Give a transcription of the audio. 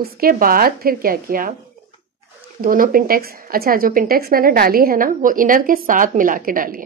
उसके बाद फिर क्या किया, दोनों पिंटेक्स, अच्छा जो पिंटेक्स मैंने डाली है ना वो इनर के साथ मिला के डाली है।